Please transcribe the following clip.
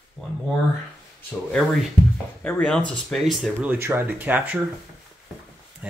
One more. So every ounce of space they've really tried to capture.